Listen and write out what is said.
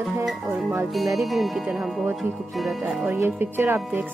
हैं और मालती मैरी भी उनकी तरह बहुत ही खूबसूरत है। और ये पिक्चर आप देख।